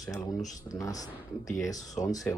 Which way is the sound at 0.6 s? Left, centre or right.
Centre.